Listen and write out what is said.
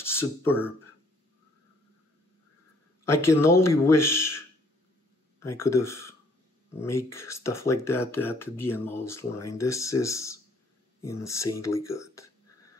Superb. I can only wish I could have make stuff like that at the DN Models line. This is insanely good.